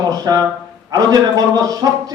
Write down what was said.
সমস্যা। আরো যেটা বলবো, সবচেয়ে।